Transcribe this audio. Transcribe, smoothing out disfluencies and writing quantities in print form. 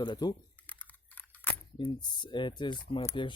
Pistoletu. Więc to jest moja pierwsza.